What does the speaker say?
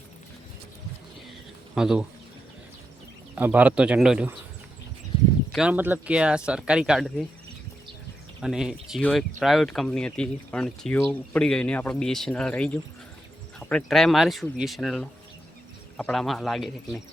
હા, તો આ ભારતનો ઝંડો જો. કહેવાનો મતલબ કે આ સરકારી કાર્ડ છે અને જીઓ એક પ્રાઇવેટ કંપની હતી, પણ જીઓ ઉપડી ગઈ ને આપણે બીએસએનએલ રહી ગયું. આપણે ટ્રાય મારીશું બીએસએનએલનો, આપણામાં લાગે છે કે નહીં.